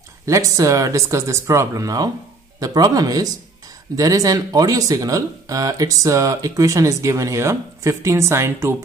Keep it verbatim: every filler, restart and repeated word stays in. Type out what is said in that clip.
Let's uh, discuss this problem now. The problem is there is an audio signal. Uh, its uh, equation is given here, fifteen sine two.